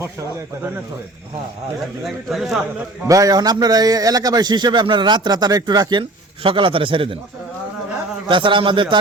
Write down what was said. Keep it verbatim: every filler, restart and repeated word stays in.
ভাই, এখন আপনারা এই এলাকাবাসী হিসেবে আপনারা রাত রাতারা একটু রাখেন, সকালে তারা ছেড়ে দেন। তাছাড়া আমাদের।